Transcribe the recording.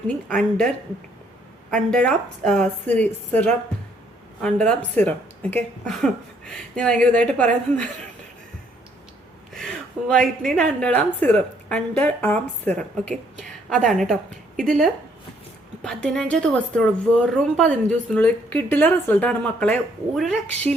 Under arm serum, under arm serum. Okay, ഞാൻ ഭയങ്കര ഇതായിട്ട് പറയാൻ. Whitening under arm serum, under arm serum. Okay, അതാണ് കേട്ടോ. ഇതിൽ 15 ദിവസത്തിനുള്ളിൽ, വെറും 15 ദിവസത്തിനുള്ളിൽ കിടിലൻ റിസൾട്ടാണ് മക്കളെ, ഒരു രക്ഷയില്ല.